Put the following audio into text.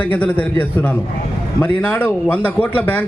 కృతజ్ఞతలు తెలియజేస్తున్నాను. మరి ఈనాడు 100 కోట్ల బ్యాంక్.